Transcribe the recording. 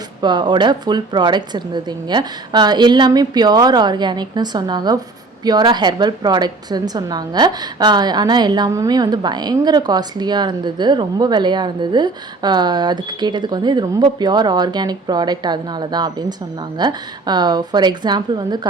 ஓட full products இருந்தது இங்கே. எல்லாமே பியோர் ஆர்கானிக்னு சொன்னாங்க, பியூராக ஹெர்பல் ப்ராடக்ட்ஸ்ன்னு சொன்னாங்க. ஆனால் எல்லாமே வந்து பயங்கர காஸ்ட்லியாக இருந்தது, ரொம்ப விலையாக இருந்தது. அதுக்கு கேட்டதுக்கு வந்து இது ரொம்ப pure organic product, அதனால தான் அப்படின்னு சொன்னாங்க. ஃபார் எக்ஸாம்பிள் வந்து.